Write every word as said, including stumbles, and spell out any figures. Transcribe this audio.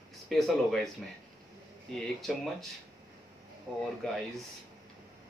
Special होगा इसमें। ये एक चम्मच और गाइस।